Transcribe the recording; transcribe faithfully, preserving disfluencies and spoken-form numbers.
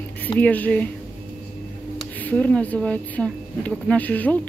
Свежий сыр называется. Это как наши желтые.